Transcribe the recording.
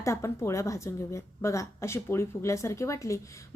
आता आपण पोळ्या भाजून घेऊयात. बघा, अशी पोळी फुगल्यासारखी वाटली.